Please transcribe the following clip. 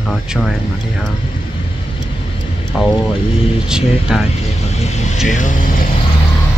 Lo cho em mà đi hả? Ồ, ý chế tài thì mà đi một triệu.